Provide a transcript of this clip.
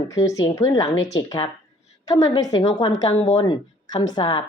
คือเสียงพื้นหลังในจิตครับ ถ้ามันเป็นเสียงของความกังวลคำสาป